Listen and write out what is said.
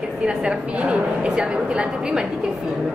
Cristina Serafini e siamo venuti l'anteprima di che film?